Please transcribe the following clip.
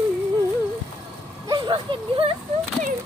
Dan makin dimasukin.